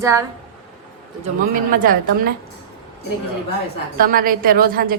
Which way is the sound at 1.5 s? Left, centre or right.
Right.